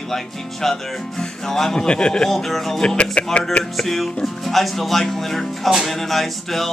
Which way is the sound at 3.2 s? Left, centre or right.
Left.